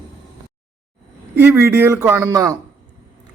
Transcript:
ഈ വീഡിയോയിൽ കാണുന്ന